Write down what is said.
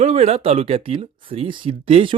मंगळवेढा तालुक्यातील श्री सिद्धेश्वर.